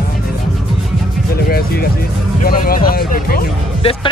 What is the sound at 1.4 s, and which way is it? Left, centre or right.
Music, left.